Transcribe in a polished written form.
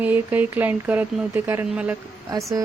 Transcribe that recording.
एकही क्लायंट करत नव्हते, कारण मला असं.